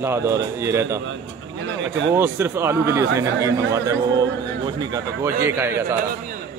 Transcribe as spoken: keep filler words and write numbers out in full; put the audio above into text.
सलाद और ये रहता। अच्छा, वो सिर्फ आलू के लिए उसने नमकीन मंगवाता है, वो गोश्त नहीं खाता, गोश्त ये खाएगा सारा।